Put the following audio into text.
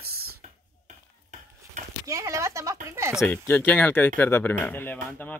¿Quién se levanta más primero? Sí, ¿quién es el que despierta primero? Se levanta más.